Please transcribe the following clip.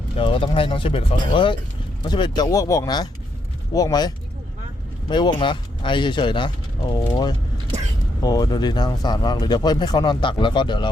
เดี๋ยวต้องให้น้องเชเบตเขาเฮ้ยน้องเชเบตจะอ้วกบอกนะ อ้วกไหม ไม่อ้วกนะ ไอเฉยๆนะ โอ้ย โอ้ดูดีน่าสงสารมากเลย เดี๋ยวพ่อให้เขานอนตักแล้วก็เดี๋ยวเรา